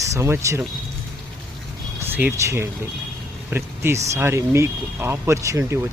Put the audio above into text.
సంవత్సరం సేవ్ చేయండి. ప్రతిసారి మీకు ఆపర్చునిటీ.